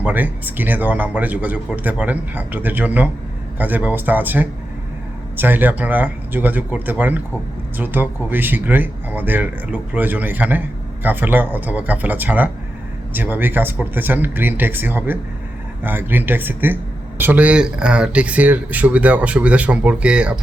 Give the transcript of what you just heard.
নাম্বারে, স্ক্রিনে দেওয়া নাম্বারে যোগাযোগ করতে পারেন। আপনাদের জন্য কাজের ব্যবস্থা আছে, চাইলে আপনারা যোগাযোগ করতে পারেন। খুব দ্রুত, খুবই শীঘ্রই আমাদের লোক প্রয়োজন এখানে, কাফেলা অথবা কাফেলা ছাড়া যেভাবেই কাজ করতে চান, গ্রিন ট্যাক্সি হবে। গ্রিন ট্যাক্সিতে আসলে ট্যাক্সির সুবিধা অসুবিধা সম্পর্কে।